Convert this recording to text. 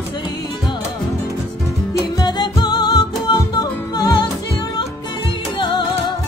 Heridas y me dejó cuando más yo lo quería.